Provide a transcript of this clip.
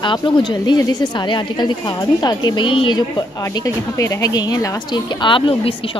आप लोगों को जल्दी जल्दी से सारे आर्टिकल दिखा दूँ ताकि भाई ये जो आर्टिकल यहाँ पे रह गए हैं लास्ट ईयर के, आप लोग भी इसकी।